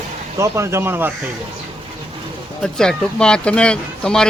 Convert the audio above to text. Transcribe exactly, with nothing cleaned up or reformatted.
તો પણ જમણવાર થઈ જાય. અચ્છા, ટૂંકમાં તમે તમારી.